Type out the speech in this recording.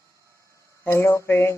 Hello friend.